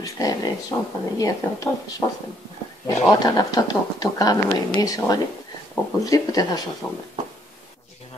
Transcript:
Χριστέ ελέησον, Παναγία Θεοτόκε, σώσε με. Όταν αυτό το κάνουμε εμείς όλοι, οπωσδήποτε θα σωθούμε.